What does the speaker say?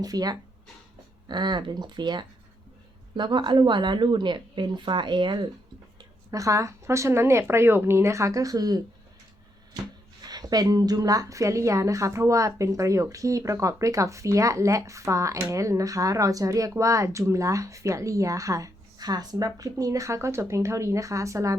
เฟีย เป็นเฟีย แล้วก็الولد เนี่ยเป็นฟาเอล นะคะ เพราะฉะนั้นเนี่ยประโยคนี้นะคะก็คือ เป็นจุมละเฟียลียานะคะ เพราะว่าเป็นประโยคที่ประกอบด้วยกับเฟียและฟาเอลนะคะ เราจะเรียกว่าจุมละเฟียลียาค่ะ ค่ะสำหรับคลิปนี้นะคะ ก็จบเพียงเท่านี้นะคะอัสสลา